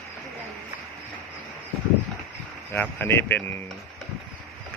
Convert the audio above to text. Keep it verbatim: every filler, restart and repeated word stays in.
นะครับ อันนี้เป็น